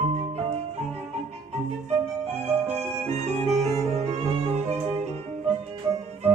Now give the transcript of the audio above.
(no speech)